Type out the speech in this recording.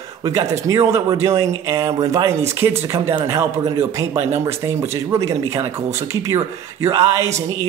We've got this mural that we're doing, and we're inviting these kids to come down and help. We're going to do a paint by numbers theme, which is really going to be kind of cool. So keep your eyes and ears.